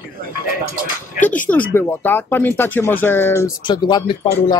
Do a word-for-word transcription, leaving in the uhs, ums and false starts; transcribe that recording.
Kiedyś to już było, tak? Pamiętacie może sprzed ładnych paru lat.